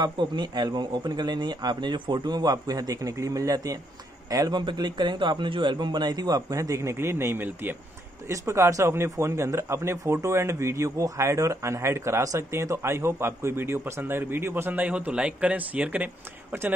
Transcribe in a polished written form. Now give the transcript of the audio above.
आपको अपनी album open कर लेनी है। आपने जो फोटो है वो आपको यहाँ देखने के लिए मिल जाती है। एल्बम पे क्लिक करेंगे तो आपने जो एल्बम बनाई थी वो आपको यहाँ देखने के लिए नहीं मिलती है। तो इस प्रकार से अपने फ़ोन के अंदर अपने photo and video को हाइड और अनहाइड करा सकते हैं। तो I hope आपको वीडियो पसंद आए। वीडियो पसंद आई हो तो लाइक करें, शेयर करें और चैनल।